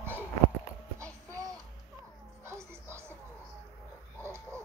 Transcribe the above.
My friend, how is this possible?